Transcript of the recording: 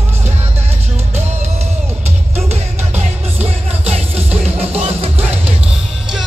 Time that you know. The winner name is winner faces, we were born for greatness.